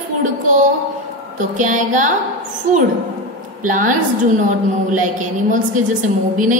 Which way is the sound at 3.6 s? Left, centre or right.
Right.